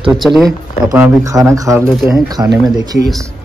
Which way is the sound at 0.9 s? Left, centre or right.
Centre.